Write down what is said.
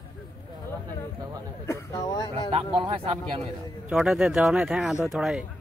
ᱫᱟᱜ ᱵᱚᱞ ᱦᱚᱸᱭ ᱥᱟᱵ ᱜᱮᱭᱟ ᱱᱩᱭ ᱫᱚ᱾ ᱪᱚᱴ ᱛᱮ ᱫᱚᱱᱮᱫ ᱛᱟᱦᱮᱸᱫ, ᱟᱫᱚ ᱛᱷᱚᱲᱟᱭ।